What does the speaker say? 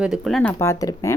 20க்குள்ளே நான் பார்த்துருப்பேன்.